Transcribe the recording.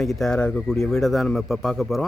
தயாராக இருக்கக்கூடிய வீடை தான் நம்ம இப்போ பார்க்க போகிறோம்.